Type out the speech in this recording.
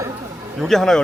요게 하나에.